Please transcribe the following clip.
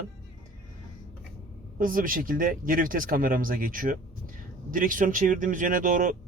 Hızlı bir şekilde geri vites kameramıza geçiyor. Direksiyonu çevirdiğimiz yöne doğru.